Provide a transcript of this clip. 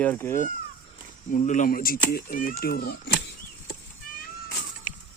இருக்குது, முள்ளுலாம் முளைச்சிக்கிட்டு அதை வெட்டி விட்றோம்.